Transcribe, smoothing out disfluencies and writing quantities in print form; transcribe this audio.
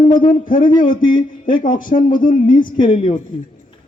मधून खरेदी होती, एक ऑक्शनमधून लीज केलेली होती.